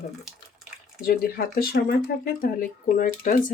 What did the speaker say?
হবে। যদি হাতে সময় থাকে তাহলে কোনো একটা।